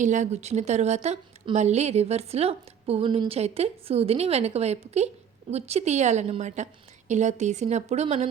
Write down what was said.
ఇలా గుచ్చిన తర్వాత మళ్ళీ రివర్స్లో పువ్వు నుంచి అయితే సూదిని వెనక వైపుకి గుచ్చి తీయాలన్నమాట. ఇలా తీసినప్పుడు మనం